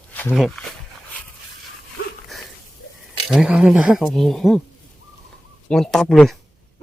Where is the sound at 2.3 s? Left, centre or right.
Centre.